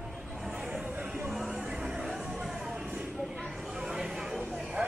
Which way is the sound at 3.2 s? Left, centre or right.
Centre.